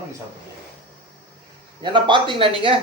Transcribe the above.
பண்ணி சாப்பிடுங்க. என்ன பார்த்தீங்களா நீங்கள்?